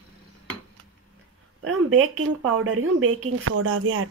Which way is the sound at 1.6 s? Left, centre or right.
Right.